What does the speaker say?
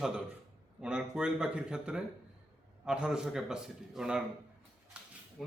সদর, ওনার কোয়েল পাখির ক্ষেত্রে 1800 ক্যাপাসিটি ওনার।